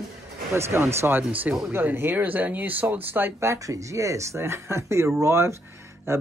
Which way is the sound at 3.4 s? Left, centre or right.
Right.